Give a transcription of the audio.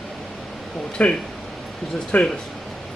Or two, because there's two of us.